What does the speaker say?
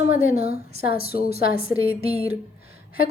मध्ये ना सासू, सासरे, दीर ह्या.